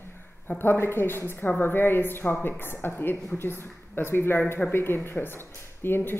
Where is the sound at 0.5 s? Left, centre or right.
Left.